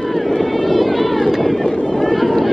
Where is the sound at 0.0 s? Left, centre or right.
Centre.